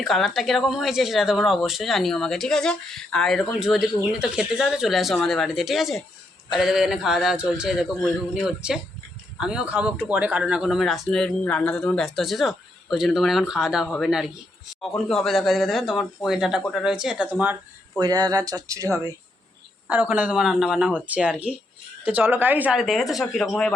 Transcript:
কালারটা কীরকম হয়েছে সেটা তোমরা অবশ্যই জানিও আমাকে, ঠিক আছে? আর এরকম যদি ঘুগনি তো খেতে চাও তো চলে আসো আমাদের বাড়িতে, ঠিক আছে? আর দেখো এখানে খাওয়া দাওয়া চলছে, দেখো মুড়ি ঘুগনি হচ্ছে। আমিও খাবো একটু পরে, কারণ এখন আমি রান্নাতে তোমার ব্যস্ত আছে তো, ওই জন্য তোমার এখন খাওয়া দাওয়া হবে না আর কি। কখন কি হবে দেখো, দেখো দেখো তোমার পুঁই ডাঁটা কোটা রয়েছে, এটা তোমার পুঁই ডাঁটা চচ্চড়ি হবে। আর ওখানে তোমার রান্না বান্না হচ্ছে আর কি। তো চলো গাইস, আর দেখেছো সব কীরকমভাবে।